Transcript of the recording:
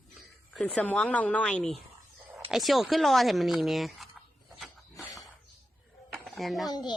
ขึ้นสมองน้องน้อยนี่ ไอโชคขึ้นรอแถมมันนี่แม่ เห็นนะ